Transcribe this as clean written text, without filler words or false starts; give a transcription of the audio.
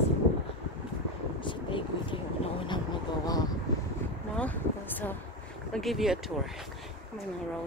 Sa Taegu, ito yung una-unang nagawa. No? So, I'll give you a tour. May mga.